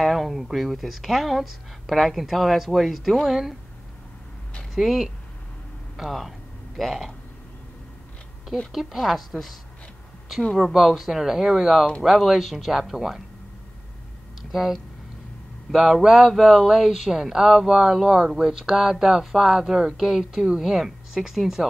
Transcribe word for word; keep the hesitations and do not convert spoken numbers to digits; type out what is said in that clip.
I don't agree with his counts, but I can tell that's what he's doing. See? Oh, yeah. Get, get past this too verbose introduction. Here we go. Revelation chapter one. Okay? The revelation of our Lord, which God the Father gave to him. sixteen syllables.